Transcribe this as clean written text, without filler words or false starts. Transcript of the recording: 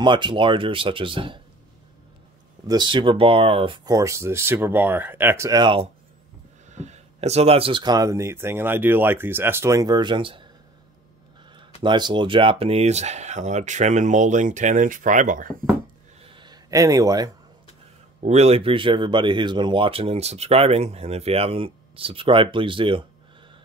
Much larger, such as the Superbar, or of course the Superbar XL. And so that's just kind of the neat thing. And I do like these Estwing versions. Nice little Japanese trim and molding 10-inch pry bar. Anyway, really appreciate everybody who's been watching and subscribing. And if you haven't subscribed, please do.